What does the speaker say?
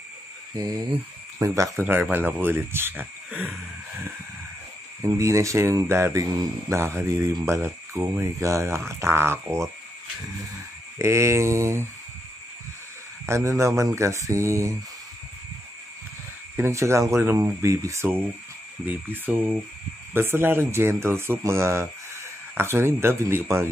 Eh, nag-back to normal na po ulit siya. Hindi na siya yung dating nakakadiri yung balat ko. Oh my God, nakakatakot. Eh, ano naman kasi, pinagtiyagaan ko rin ng baby soap. Baby soap. Basta lahat ng gentle soap, mga, actually, yung Dove, hindi ko pa.